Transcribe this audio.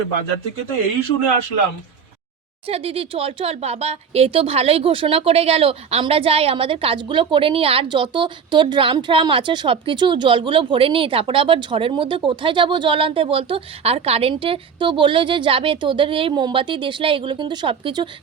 বাজার থেকে তো এই শুনে আসলাম। আচ্ছা দিদি, চল চল, বাবা এই তো ভালোই ঘোষণা করে গেল, আমরা যাই, আমাদের কাজগুলো করে নিই, আর যত তোর ড্রাম ট্রাম আছে সব কিছু জলগুলো ভরে নিই, তারপরে আবার ঝড়ের মধ্যে কোথায় যাব জল আনতে বলতো? আর কারেন্টে তো বললো যে যাবে, তোদের এই মোমবাতি দেশলাই এগুলো কিন্তু সব কিছু।